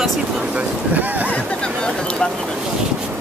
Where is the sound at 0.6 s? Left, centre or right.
Right.